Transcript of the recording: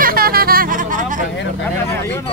Cajero, cajero.